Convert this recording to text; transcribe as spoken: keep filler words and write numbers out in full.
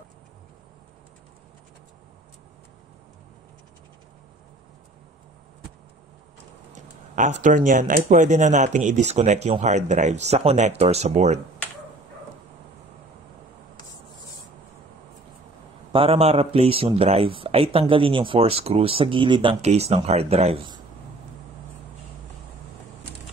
After nyan ay pwede na nating i-disconnect yung hard drive sa connector sa board. Para ma-replace yung drive ay tanggalin yung four screws sa gilid ng case ng hard drive.